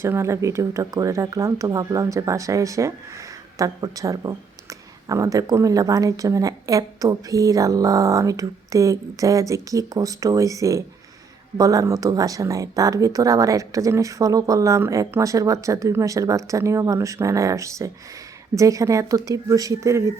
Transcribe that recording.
মেলা ভিডিওটা করে রাখলাম। তো ভাবলাম যে বাসায় এসে তারপর ছাড়বো। আমাদের কুমিল্লা বাণিজ্য মেলা এত ভিড়, আল্লাহ, আমি ঢুকতে যায় যে কি কষ্ট হয়েছে বলার মতো ভাষা নাই। তার ভিতরে আবার একটা জিনিস ফলো করলাম, 1 মাসের বাচ্চা 2 মাসের বাচ্চা নিয়েও মানুষ মেলায় আসছে, যেখানে এত তীব্র শীতের ভিতর।